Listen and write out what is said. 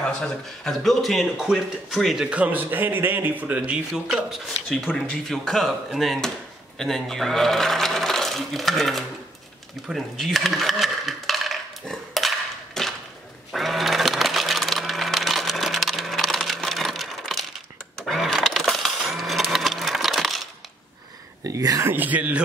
House has a built-in equipped fridge that comes handy dandy for the G Fuel cups. So you put in G Fuel cup, and then you put in the G Fuel cup. You get a little.